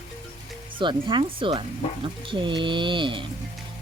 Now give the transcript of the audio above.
สวนข้างสวน โอเค